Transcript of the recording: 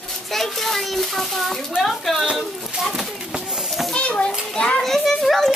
Thank you, Honey and Papa. You're welcome. Hey, this is really